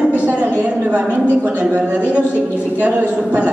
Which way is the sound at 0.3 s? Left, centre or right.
Right.